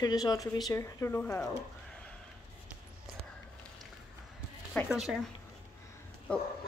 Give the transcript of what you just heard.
Turn this on for me, sir. I don't know how. Right, sir. Oh.